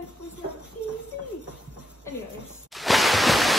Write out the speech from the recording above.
Was not easy. Anyways.